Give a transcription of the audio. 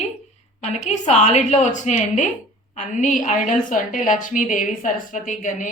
మనకి సాలిడ్లో వచ్చినాయండి అన్ని ఐడల్స్, అంటే లక్ష్మీదేవి, సరస్వతి, గణేష్.